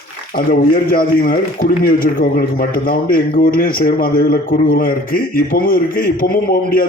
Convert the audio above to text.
அந்த உயர் ஜாதியினர் குடுமி வச்சிருக்கவங்களுக்கு மட்டும்தான் உண்டு. எங்கள் ஊர்லேயும் சேர்மாதேவியில் குருகுலம் இருக்குது, இப்பவும் இருக்குது, இப்பவும் போக முடியாது.